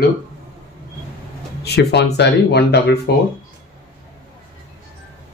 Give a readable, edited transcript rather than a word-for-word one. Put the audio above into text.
Chiffon saree 144.